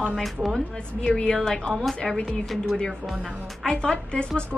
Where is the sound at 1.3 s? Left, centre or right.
Centre.